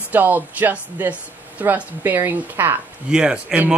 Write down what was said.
Install just this thrust bearing cap. Yes, and